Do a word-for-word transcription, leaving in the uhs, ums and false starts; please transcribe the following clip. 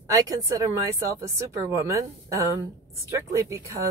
I consider myself a superwoman, um, strictly because